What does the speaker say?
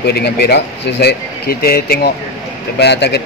Dengan Perak. So kita tengok daripada atas.